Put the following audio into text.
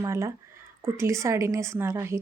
मला कुठली साडी नेसणार आहे.